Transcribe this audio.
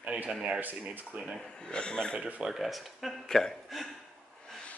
Anytime the IRC needs cleaning, we recommend hydrofluoric acid. Okay.